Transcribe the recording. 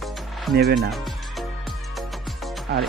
নেবে না। আর।